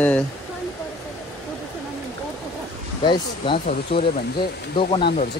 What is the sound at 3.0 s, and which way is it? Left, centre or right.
Speech, centre.